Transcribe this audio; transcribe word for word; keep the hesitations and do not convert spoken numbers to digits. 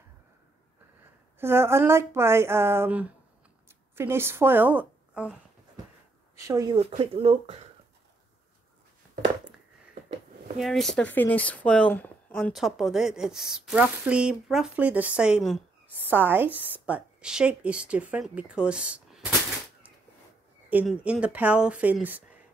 So unlike my um, finished foil, I'll show you a quick look. Here is the finished foil on top of it. It's roughly, roughly the same size, but shape is different because in, in the power fins,